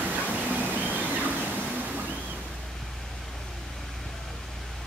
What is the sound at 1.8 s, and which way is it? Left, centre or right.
Waves, right.